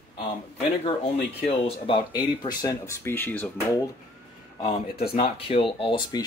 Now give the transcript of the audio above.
Vinegar only kills about 80% of species of mold. It does not kill all species.